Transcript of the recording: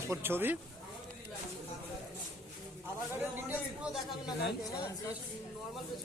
ছবি।